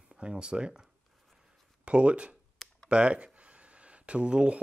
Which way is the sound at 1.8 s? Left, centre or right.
Right.